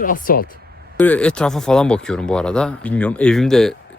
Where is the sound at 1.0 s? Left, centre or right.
Centre.